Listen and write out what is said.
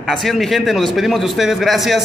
Así es, mi gente, nos despedimos de ustedes, gracias.